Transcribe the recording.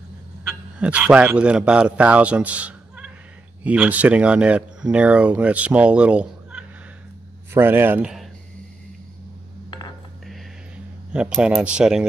It's flat within about a thousandth, even sitting on that narrow, that small little front end. I plan on setting